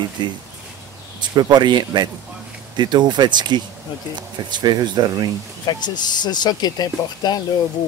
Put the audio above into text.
Tu peux pas rien. Ben, t'es trop fatigué. OK. Fait que tu fais juste dormir. Fait que c'est ça qui est important, là, vos